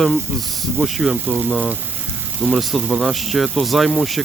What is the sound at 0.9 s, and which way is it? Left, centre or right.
Speech, centre.